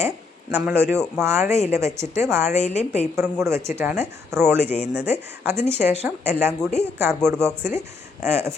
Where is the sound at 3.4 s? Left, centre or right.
Centre.